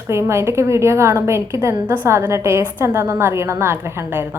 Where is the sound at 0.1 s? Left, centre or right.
Right.